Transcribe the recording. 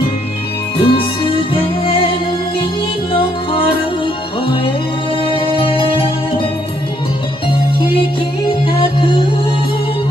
留守電に残る声、聞きたく。